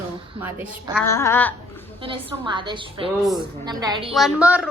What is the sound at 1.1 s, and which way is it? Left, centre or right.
Babbling, centre.